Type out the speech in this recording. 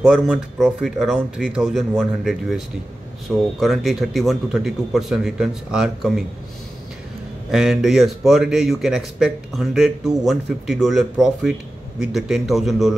Per month profit around 3100 USD. So currently 31 to 32% returns are coming. And yes, per day you can expect $100 to $150 profit with the $10,000.